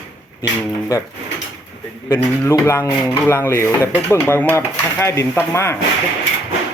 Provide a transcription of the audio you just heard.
ดินแบบ เป็นลูกรังลูกรังเหลว แต่เบิ่งไปมาคล้ายๆดินตับม้า.